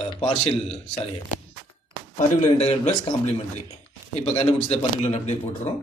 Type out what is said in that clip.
Partial, sorry, particular integral plus complementary. இப்போ கண்டுபிடிச்சத particular அப்படியே போட்டுறோம்.